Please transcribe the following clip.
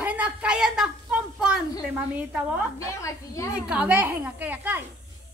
En la calle andas pompante, mamita, vos. Bien maquillada. Ni cabes en aquella calle.